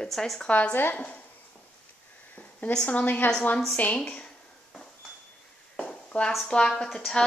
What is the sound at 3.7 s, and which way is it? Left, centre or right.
Speech, left.